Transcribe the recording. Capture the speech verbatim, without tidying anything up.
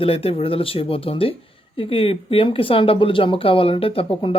అయితే విడుదల చేయబోతోంది. ఇక ఈ పిఎం కిసాన్ డబ్బులు జమ కావాలంటే తప్పకుండా.